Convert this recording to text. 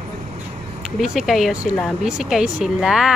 Busy kayo sila. Busy kayo sila.